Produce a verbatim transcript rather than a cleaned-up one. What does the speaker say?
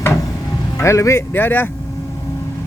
เฮ้ยหรือพี่เดี๋ยวเดี๋ยว